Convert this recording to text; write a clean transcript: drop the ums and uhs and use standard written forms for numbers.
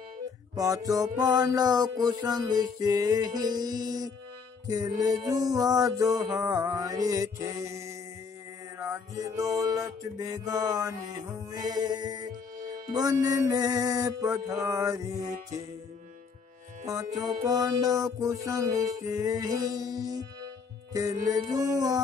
पांचों पांडव कुसंग से ही खेल जुआ जोहारे थे। राज दौलत बेगाने हुए वन में पधारे थे। पांचों पांडव कुसंग से ही खेल जुआ।